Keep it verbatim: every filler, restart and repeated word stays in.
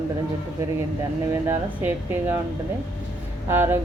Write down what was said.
ఉంటుంది, జుట్టు పెరిగిద్ది, అన్ని విధాలా సేఫ్టీగా ఉంటుంది, ఆరోగ్యం.